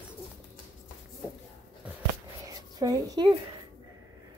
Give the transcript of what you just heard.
It's right here.